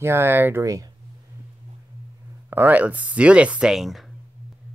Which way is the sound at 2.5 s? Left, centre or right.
Right.